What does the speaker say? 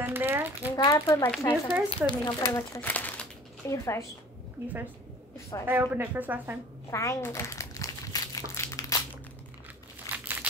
In there. I'm gonna put my You first or me I'm gonna put my first. You first. You first. You first. I opened it first last time. Fine.